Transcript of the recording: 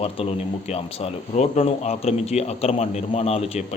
వార్తలోని ముఖ్య అంశాలు. రోడ్లను ఆక్రమించి అక్రమ నిర్మాణాలు చేపట్టి.